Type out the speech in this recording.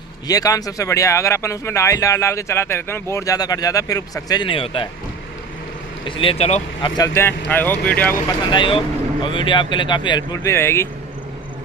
ये काम सबसे बढ़िया है। अगर अपन उसमें ऑयल डाल डाल के चलाते रहते हैं ना, बोर ज़्यादा कट जाता है, फिर सक्सेस नहीं होता है। इसलिए चलो अब चलते हैं। I hope video आपको पसंद आई हो और वीडियो आपके लिए काफ़ी हेल्पफुल भी रहेगी।